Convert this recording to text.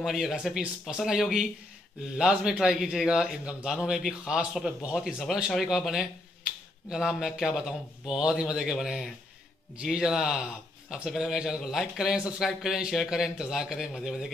हमारी ये रेसिपीज़ पसंद आई होगी, लाजमी ट्राई कीजिएगा। इन रमज़ानों में भी ख़ास तौर पर बहुत ही ज़बरदस्त शामी कबाब बने जनाब, मैं क्या बताऊँ, बहुत ही मज़े के बने हैं जी जनाब। सबसे पहले मेरे चैनल को लाइक करें, सब्सक्राइब करें, शेयर करें, इंतज़ार करें मज़े मज़े के।